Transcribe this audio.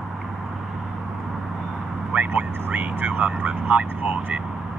Waypoint 3 200, height 40.